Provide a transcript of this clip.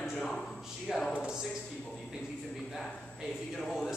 Joan, she got a hold of 6 people. Do you think you can beat that? Hey, if you get a hold of this